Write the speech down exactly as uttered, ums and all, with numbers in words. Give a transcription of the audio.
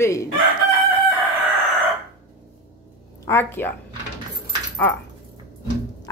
Ele. Aqui, ó. Ó.